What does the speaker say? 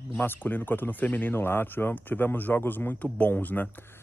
No masculino quanto no feminino lá. Tivemos jogos muito bons, né?